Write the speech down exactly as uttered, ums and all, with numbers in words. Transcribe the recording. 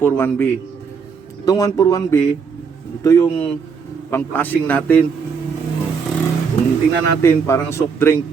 four one B. Itong one four one B, ito yung pang-flushing natin. Kung tingnan natin, parang soft drink.